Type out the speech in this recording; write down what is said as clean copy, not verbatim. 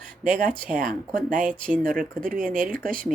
내가 재앙 곧 나의 진노를 그들 위에 내릴 것이며.